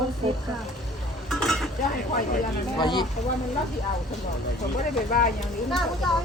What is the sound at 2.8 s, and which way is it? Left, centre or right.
Speech, centre.